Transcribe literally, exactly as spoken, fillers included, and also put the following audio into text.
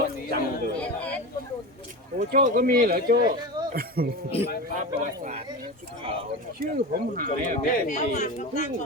จำเลย โอ้โจ้ก็มีเหรอโจ้ ภาพประวัติศาสตร์นะชุดขาว ชื่อผมหายอ่ะแม่ พึ่ง